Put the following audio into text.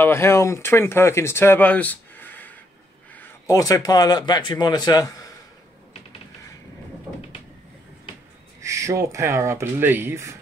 Lower helm, twin Perkins turbos, autopilot, battery monitor, shore power, I believe.